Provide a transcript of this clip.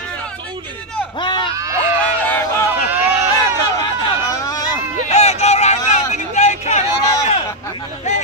There you go right there, nigga. Dade County right there.